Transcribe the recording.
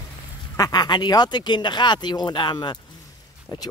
Haha, die had ik in de gaten, jonge dame. Dat je